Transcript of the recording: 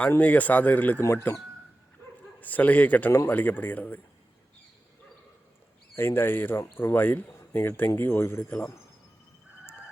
ஆன்மீக சாதகர்களுக்கு மட்டும் சலுகை கட்டணம் அளிக்கப்படுகிறது. 5000 ரூபாயில் நீங்கள் தங்கி ஓய்வெடுக்கலாம்.